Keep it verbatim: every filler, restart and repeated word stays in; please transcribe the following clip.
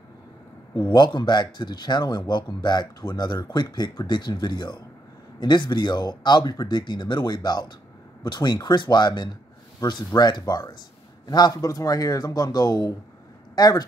Welcome back to the channel and welcome back to another quick pick prediction video. In this video, I'll be predicting the middleweight bout between Chris Weidman versus Brad Tavares. And how I feel about this one right here is I'm gonna go average.